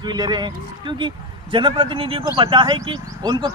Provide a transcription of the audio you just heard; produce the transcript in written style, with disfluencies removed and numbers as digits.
ले रहे हैं, क्योंकि जनप्रतिनिधि को पता है कि उनको।